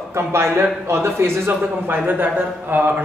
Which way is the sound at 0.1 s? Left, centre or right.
Right.